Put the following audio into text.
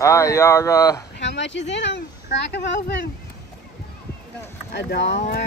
All right, y'all. How much is in them? Crack them open. $1.